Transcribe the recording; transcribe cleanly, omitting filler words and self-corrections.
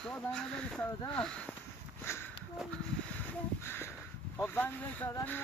تو زنگ نزدی سر در. خب زنگ می‌زنی سر در.